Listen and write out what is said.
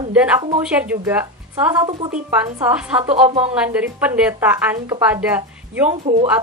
Dan aku mau share juga salah satu kutipan, salah satu omongan dari pendetaan kepada Yonghu.